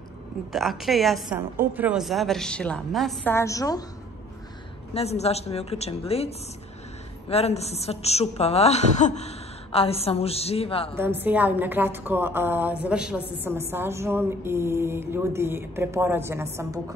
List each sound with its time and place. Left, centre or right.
0.5 s a woman's voice: centre
4.9 s a woman's voice: left
11.0 s a woman's voice: centre